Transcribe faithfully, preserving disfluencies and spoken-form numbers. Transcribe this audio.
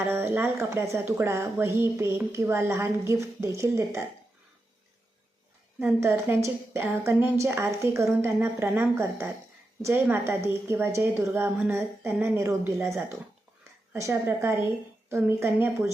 लाल कपड्याचा तुकडा, वही, पेन किंवा लहान गिफ्ट देखील देतात. नंतर त्यांची कन्यांची आरती करून त्यांना प्रणाम करतात. जय माता दी किंवा जय दुर्गा म्हणत त्यांना निरोप दिला जातो. अशा प्रकारे तुम्ही कन्यापूजन.